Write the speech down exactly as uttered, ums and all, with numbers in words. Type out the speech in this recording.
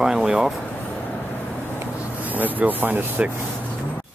Finally off. Let's go find a stick.